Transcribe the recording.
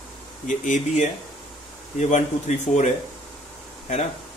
ये AB है, ये 1 2 3 4 है, है ना।